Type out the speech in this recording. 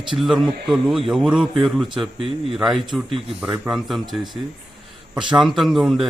చిల్లర ముక్కలు ఎవరో పేర్లు చెప్పి ఈ రాయచోటికి భయప్రాంతం చేసి ప్రశాంతంగా ఉండే.